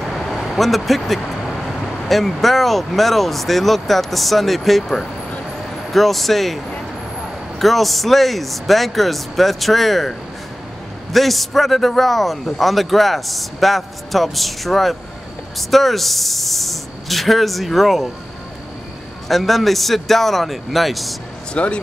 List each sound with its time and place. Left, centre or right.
0.0 s a man's voice: centre
19.2 s a man's voice: centre
21.6 s speech: left